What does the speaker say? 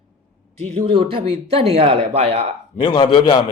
ဒီလူတွေကိုထပ်ပြီးသတ်နေရတာလဲအဘရ။ မင်းငါပြောပြမ